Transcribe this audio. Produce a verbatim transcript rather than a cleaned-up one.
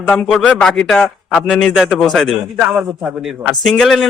দাম করবে, বাকিটা আপনি নিজ দায়িত্বে পৌঁছাই দিবেন। বাকিটা আমার উপর থাকবে নির্ভর। আর সিঙ্গেলে।